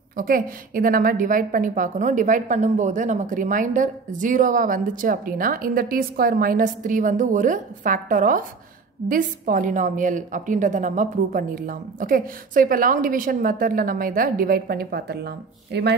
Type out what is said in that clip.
Okay, இதை நம்ம divide பண்ணி பார்க்கணும். டிவைட் பண்ணும்போது நமக்கு ரிமைண்டர் ஜீரோவாக வந்துச்சு அப்படின்னா இந்த D square minus 3 வந்து ஒரு factor of this polynomial அப்படின்றத நம்ம ப்ரூவ் பண்ணிடலாம். ஓகே, ஸோ இப்போ லாங் டிவிஷன் மெத்தடில் நம்ம இதை டிவைட் பண்ணி பார்த்துடலாம். ரிமைண்டர்.